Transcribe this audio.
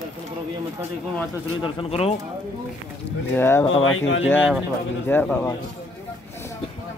दर्शन करो भैया, मत्था टेको, माता श्री दर्शन करो। जय बाबा की जय, बाबा की जय, बाबा की।